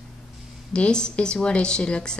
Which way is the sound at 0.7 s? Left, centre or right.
Centre.